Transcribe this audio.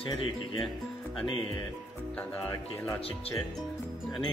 ཚན་རིག་དགེ་རྒན་ཨ་ནི་ད་ལྟ་རྒན་ལགས་གཅིག་བྱས། ཨ་ནི།